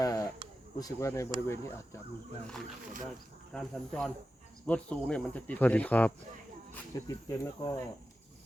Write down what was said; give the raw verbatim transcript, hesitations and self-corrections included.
รู้สึกว่าในบริเวณนี้อาจจะมีการแบบว่าการสัญจร รถสูงเนี่ยมันจะติด สวัสดีครับ จะติดเต็นท์แล้วก็